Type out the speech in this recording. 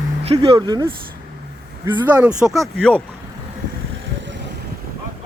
Şu gördüğünüz Güzide Hanım sokak yok.